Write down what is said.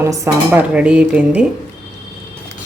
మన సాంబార్ రెడీ అయిపోయింది.